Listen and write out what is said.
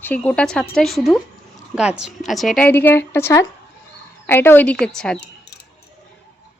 সেই গোটা ছাদটাই শুধু গাছ। আচ্ছা, এটা এদিকে একটা ছাদ আর এটা ওই দিকের ছাদ।